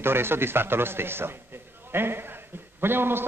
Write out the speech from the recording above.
Soddisfatto lo stesso. Vogliamo mostrare.